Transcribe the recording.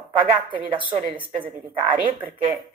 Pagatevi da soli le spese militari, perché